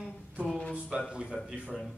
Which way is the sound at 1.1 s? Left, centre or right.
Right.